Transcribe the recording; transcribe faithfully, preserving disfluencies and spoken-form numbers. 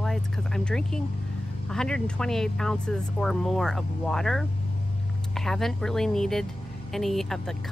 Because I'm drinking a hundred twenty-eight ounces or more of water. I haven't really needed any of the